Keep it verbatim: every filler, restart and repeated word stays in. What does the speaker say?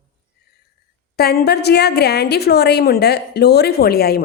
തൻബർജിയ ഗ്രാൻഡിഫ്ലോറയുമുണ്ട്, ലോറിഫോളിയായുമുണ്ട്.